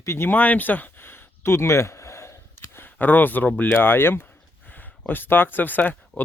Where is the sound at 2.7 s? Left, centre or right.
Left.